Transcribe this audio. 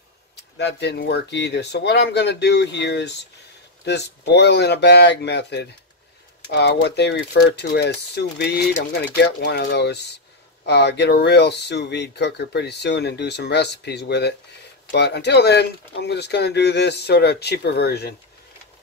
That didn't work either. So what I'm going to do here is this boil in a bag method, what they refer to as sous vide. I'm going to get one of those, get a real sous vide cooker pretty soon and do some recipes with it. But until then, I'm just going to do this sort of cheaper version.